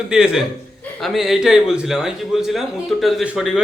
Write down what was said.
দিয়েছেন। আমি এইটাই বলছিলাম। আমি কি বলছিলাম, উত্তরটা যদি সঠিক হয়।